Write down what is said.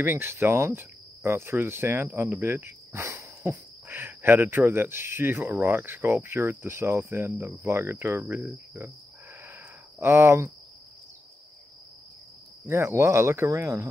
Leaving stones through the sand on the beach. Headed toward that Shiva rock sculpture at the south end of Vagator Beach. Yeah, well, I look around.